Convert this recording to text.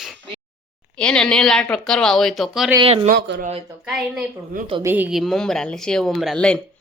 એને nail art કરવા હોય તો કરે, ન કરવા હોય તો કાંઈ નહીં, પણ હું તો બેહી ગઈ મમરા સેવ મમરા લઈને.